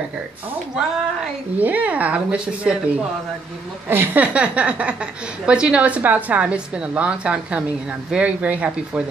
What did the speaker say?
Records. All right. Yeah, out of Mississippi. Applause. I'd give them applause. But you know, it's about time. It's been a long time coming, and I'm very, very happy for them.